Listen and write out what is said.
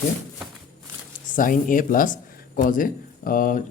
Sine A plus cos A.